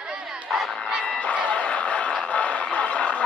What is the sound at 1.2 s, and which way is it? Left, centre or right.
Music, left.